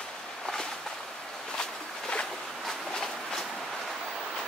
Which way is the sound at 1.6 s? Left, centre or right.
Left.